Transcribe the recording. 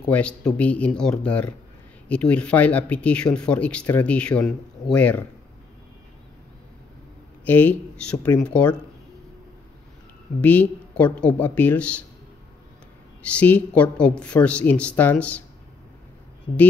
Request to be in order, it will file a petition for extradition where? A. Supreme Court. B. Court of Appeals. C. Court of First Instance. D.